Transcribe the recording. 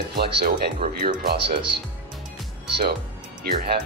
Flexo engravure process. So, here have